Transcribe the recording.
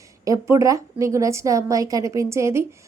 ఎప్పుడురా నీకు నచ్చిన అమ్మాయి కనిపించేది?